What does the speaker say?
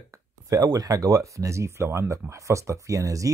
في أول حاجة وقف نزيف لو عندك محفظتك فيها نزيف.